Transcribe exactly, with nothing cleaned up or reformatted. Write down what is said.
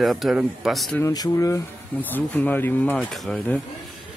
Der Abteilung Basteln und Schule und suchen mal die Malkreide.